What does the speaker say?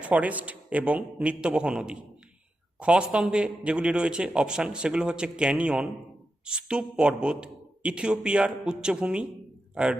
Forest এবং নিত্যবহ নদী। খ স্তম্ভে যেগুলি রয়েছে অপশান, সেগুলো হচ্ছে ক্যানিয়ন, স্তূপ পর্বত, ইথিওপিয়ার উচ্চভূমি আর